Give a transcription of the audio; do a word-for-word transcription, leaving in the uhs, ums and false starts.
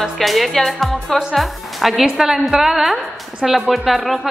Es que ayer ya dejamos cosas. Aquí está la entrada, esa es la puerta roja.